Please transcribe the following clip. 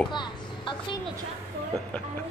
Class. I'll clean the chalkboard.